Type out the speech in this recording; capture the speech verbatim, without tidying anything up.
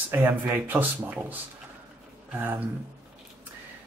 A M V A Plus models. Um,